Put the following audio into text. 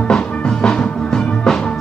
(no speech)